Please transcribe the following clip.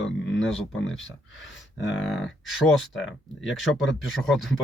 Не зупинився. Шосте, якщо перед пішохідним